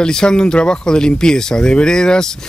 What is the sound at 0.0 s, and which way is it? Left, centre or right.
Speech, centre.